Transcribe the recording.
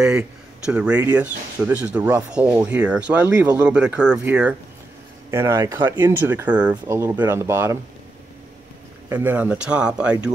To the radius. So this is the rough hole here. So I leave a little bit of curve here, and I cut into the curve a little bit on the bottom. And then on the top, I do